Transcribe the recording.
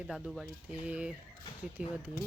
দাদু বাড়িতে তৃতীয় দিন।